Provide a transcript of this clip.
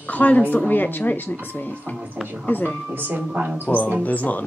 Kylan's not going to be HOH next week, is he? Well, there's not.